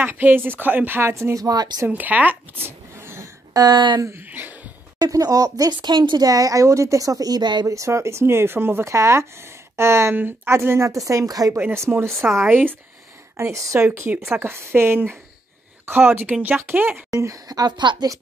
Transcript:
Nappies, his cotton pads and his wipes and kept. Open it up. This came today. I ordered this off of eBay, but it's new from Mothercare. Adeline had the same coat but in a smaller size, and it's so cute. It's like a thin cardigan jacket. And I've packed this.